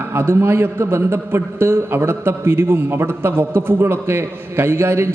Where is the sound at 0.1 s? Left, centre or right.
Right.